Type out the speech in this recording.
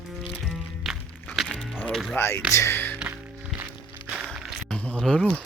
Alright. Mga karoro.